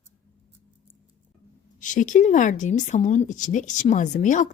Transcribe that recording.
Şekil verdiğimiz hamurun içine iç malzemeyi.